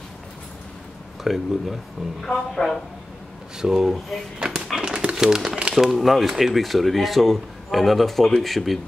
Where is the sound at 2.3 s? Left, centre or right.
Centre.